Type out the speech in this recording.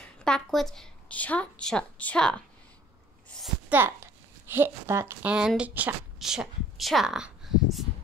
Backwards, cha cha cha. Step, hip back and cha cha cha.